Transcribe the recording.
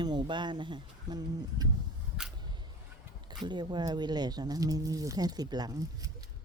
หมู่บ้านนะคะมัน เขาเรียกว่าวิลเลจนะมีอยู่แค่10หลัง